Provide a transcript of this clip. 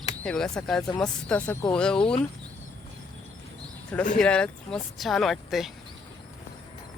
हे बघा, सकाळचं मस्त असं कोवळं ऊन, थोडं फिरायला मस्त छान वाटतंय.